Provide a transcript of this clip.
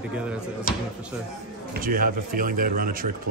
Together as a unit for sure. Did you have a feeling they'd run a trick play?